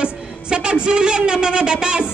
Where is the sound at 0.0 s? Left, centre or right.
Right.